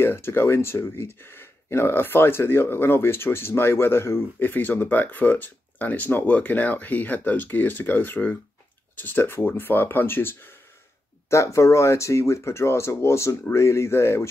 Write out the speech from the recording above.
To go into. You know, a fighter, an obvious choice is Mayweather, who, if he's on the back foot and it's not working out, he had those gears to go through to step forward and fire punches. That variety with Pedraza wasn't really there, which